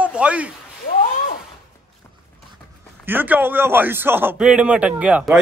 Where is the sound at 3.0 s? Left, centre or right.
Right.